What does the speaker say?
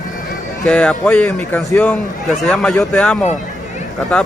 Que apoyen mi canción que se llama Yo Te Amo, cantada.